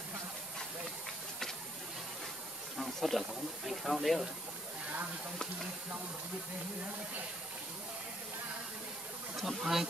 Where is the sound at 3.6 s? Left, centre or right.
Centre.